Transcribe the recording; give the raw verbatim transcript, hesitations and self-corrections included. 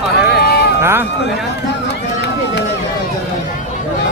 ฮะ เชิญเลยพี่เชิญเลยเชิญเลยเชิญเลย